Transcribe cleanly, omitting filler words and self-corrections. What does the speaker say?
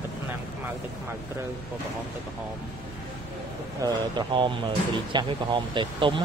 ទឹកថ្នាំខ្មៅទៅខ្មៅគ្រើមពណ៌ក្រហមទៅក្រហម ក្រហមសេរីចាស់វាក្រហមម្ទេសទុំ។